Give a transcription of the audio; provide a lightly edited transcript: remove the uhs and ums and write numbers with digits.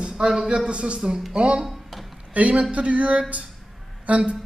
I will get the system on, aim it to the UART, and